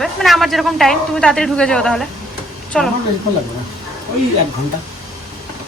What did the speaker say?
মানে আমার যেরকম টাইম, তুমি তাড়াতাড়ি ঢুকে যাও তাহলে। চলো। আমার বেশিক্ষণ লাগবে না, ওই 1 ঘন্টা।